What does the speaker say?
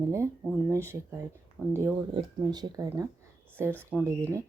ಆಮೇಲೆ ಒಣಮೆಣ್ಸಿನ್ಕಾಯಿ ಒಂದು 7-8 ಮೆಣ್ಸಿನ್ಕಾಯಿನ ಸೇರಿಸ್ಕೊಂಡಿದ್ದೀನಿ.